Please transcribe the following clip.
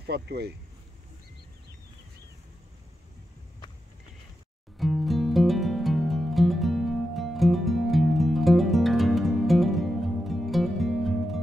Foto aí.